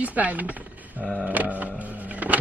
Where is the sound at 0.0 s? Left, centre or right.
Right.